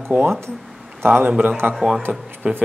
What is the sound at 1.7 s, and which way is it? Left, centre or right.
Speech, centre.